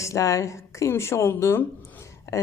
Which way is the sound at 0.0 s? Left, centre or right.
Left.